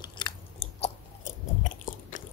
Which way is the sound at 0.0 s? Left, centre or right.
Centre.